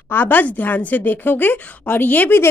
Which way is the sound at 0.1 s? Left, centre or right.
Left.